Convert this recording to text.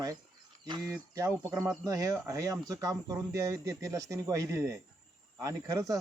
आहे की त्या उपक्रमातनं हे हे आमचं काम करून देतील असं त्यांनी ग्वाही दिली आहे आणि खरंच.